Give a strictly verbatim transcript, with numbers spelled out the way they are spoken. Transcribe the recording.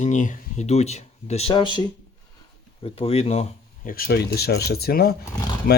Ціні йдуть дешевші. Відповідно, якщо і дешевша ціна,